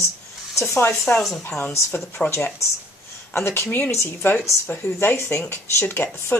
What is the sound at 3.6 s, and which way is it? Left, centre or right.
Speech, left.